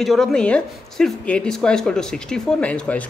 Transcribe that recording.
जरूरत नहीं है, सिर्फ 8 square equal to 64, 9 square।